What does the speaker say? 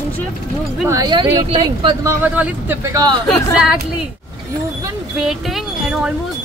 You've been waiting. Like Padmavat wali Deepika. Exactly. You've been waiting and almost.